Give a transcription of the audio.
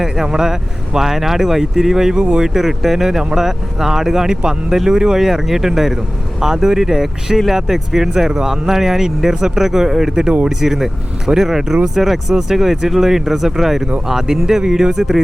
നമ്മുടെ വയനാട് വൈത്തിരി വൈബ് പോയിട്ട് റിട്ടേൺ നമ്മുടെ നാടുകാണി പന്തല്ലൂർ വഴി ഇറങ്ങിയിട്ടുണ്ടായിരുന്നു. അതൊരു രക്ഷയില്ലാത്ത എക്സ്പീരിയൻസ് ആയിരുന്നു. അന്നാണ് ഞാൻ ഇന്റർസെപ്റ്ററൊക്കെ എടുത്തിട്ട് ഓടിച്ചിരുന്നത്. ഒരു red rooster exhaust ഒക്കെ വെച്ചിട്ടുള്ള ഒരു ഇന്റർസെപ്റ്റർ ആയിരുന്നു. അതിന്റെ വീഡിയോസ് 3.